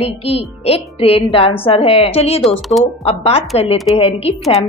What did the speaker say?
की एक train dancer है। चलिए दोस्तों, अब बात कर लेते हैं इनकी फैमिली।